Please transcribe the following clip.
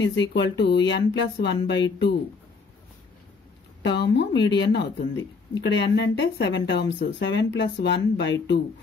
Is equal to n plus 1 by 2 term median అవుతుంది. ఇక్కడ ఎన్ అంటే 7 terms, 7 plus 1 by 2.